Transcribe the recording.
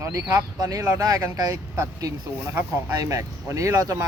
วัสดีครับ ตอนนี้เราได้กรรไกรตัดกิ่งสูงนะครับของ iMac วันนี้เราจะมา